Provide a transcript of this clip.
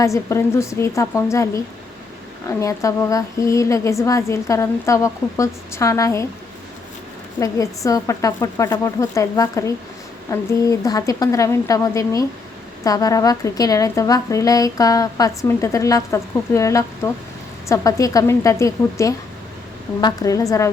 भाजेपर्यंत दुसरी थापून झाली. आणि आता बघा, ही लगेच भाजेल, कारण तवा खूपच छान आहे. लगेच पटापट पटापट होत आहेत भाकरी. आणि ती 10 ते 15 मिनटामध्ये मी 10-12 भाकरी केल्या, नाही तर भाकरीला एका 5 मिनटं तरी लागतात, खूप वेळ लागतो. चपाती एका मिनटात एक होते, भाकरीला जरा.